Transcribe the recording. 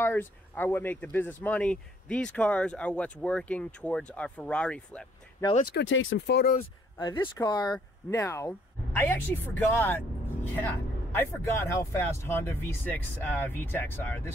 Cars are what make the business money. These cars are what's working towards our Ferrari flip. Now let's go take some photos of this car now. I actually forgot, yeah, I forgot how fast Honda V6 VTECs are. This